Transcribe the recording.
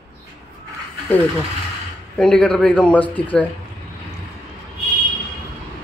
ये देखो इंडिकेटर भी एकदम मस्त दिख रहा है।